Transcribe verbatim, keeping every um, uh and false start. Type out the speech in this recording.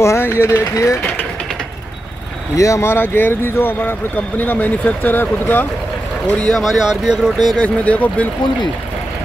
हैं ये देखिए, ये हमारा गेयर भी जो हमारा अपनी कंपनी का मैन्युफैक्चर है खुद का, और ये हमारी आरबी एग्रोटेक है। इसमें देखो बिल्कुल भी।